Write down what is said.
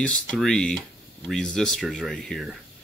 These three resistors right here.